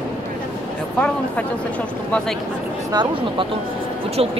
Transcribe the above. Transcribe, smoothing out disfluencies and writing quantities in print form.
Фарланд хотел сначала, чтобы мозаики были только снаружи, но потом учел.